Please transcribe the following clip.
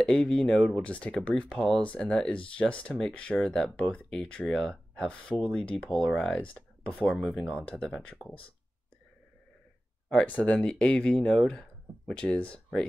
The AV node will just take a brief pause, and that is just to make sure that both atria have fully depolarized before moving on to the ventricles. All right, so then the AV node, which is right